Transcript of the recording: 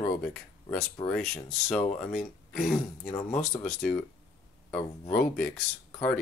Anaerobic respiration. So, I mean, you know, most of us do aerobics cardio.